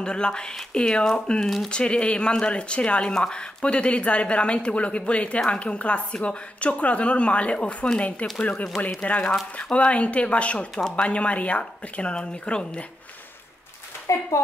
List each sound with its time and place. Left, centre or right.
0.0 s speech: centre
14.3 s speech: left